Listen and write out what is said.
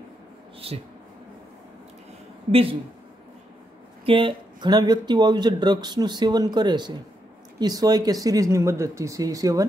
છે. બીજું કે ઘણા વ્યક્તિઓ આવું જે ડ્રગ્સનું સેવન કરે છે એ સોય કે સિરીંજની મદદથી છે એ સેવન.